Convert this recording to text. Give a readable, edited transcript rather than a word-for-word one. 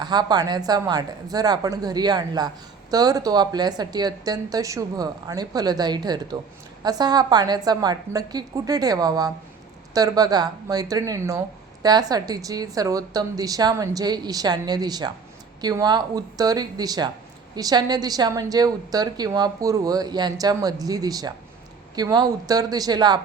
हा पाण्याचा माठ जर आपण घरी आणला तर तो आपल्यासाठी अत्यंत शुभ आणि फलदायी ठरतो. असा हा पाण्याचा माठ नक्की कुठे ठेवावा? तर बघा मैत्रिणींनो, त्यासाठीची सर्वोत्तम दिशा म्हणजे ईशान्य दिशा किंवा उत्तर दिशा. ईशान्य दिशा म्हणजे उत्तर किंवा पूर्व यांच्यामधली दिशा किंवा उत्तर दिशेला.